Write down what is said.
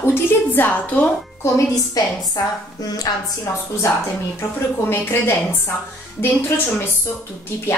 Utilizzato come dispensa, anzi no, scusatemi, proprio come credenza. Dentro ci ho messo tutti i piatti.